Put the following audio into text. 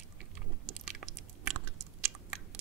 (no speech)